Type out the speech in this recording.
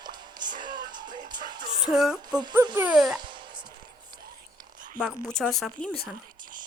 Bak, bıçağı saplayayım mı sana?